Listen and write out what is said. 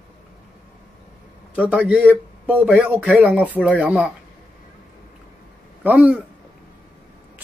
就特意煲俾屋企兩個婦女飲啦。咁。